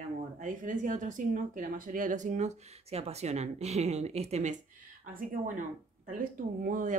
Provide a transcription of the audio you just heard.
Amor. A diferencia de otros signos, que la mayoría de los signos se apasionan en este mes. Así que bueno, tal vez tu modo de